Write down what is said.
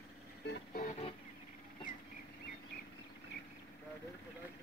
دا ډېر.